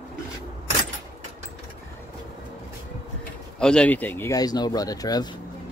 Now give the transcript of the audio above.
How's everything? You guys know Brother Trev.